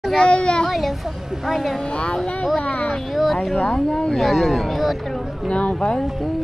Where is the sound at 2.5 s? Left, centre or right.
Left.